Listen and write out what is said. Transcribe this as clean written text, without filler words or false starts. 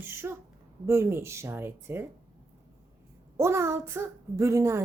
Şu bölme işareti. 16 bölünen.